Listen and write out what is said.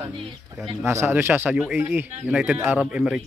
Yan, nasa ano siya sa UAE, United Arab Emirates.